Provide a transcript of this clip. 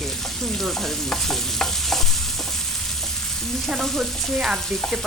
সুন্দরভাবে মিশিয়ে নেব। মিশানো হচ্ছে আর দেখতে।